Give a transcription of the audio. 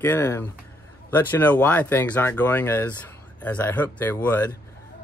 In and let you know why things aren't going as I hoped they would.